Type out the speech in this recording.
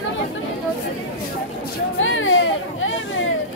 Evet.